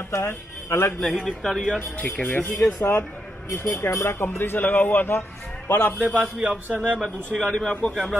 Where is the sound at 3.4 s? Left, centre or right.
Left.